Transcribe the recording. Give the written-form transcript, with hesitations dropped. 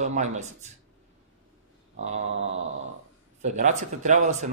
май месец. Федерацията трябва да се